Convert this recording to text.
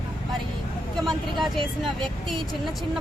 మరి ముఖ్యమంత్రిగా చేసిన వ్యక్తి చిన్న చిన్న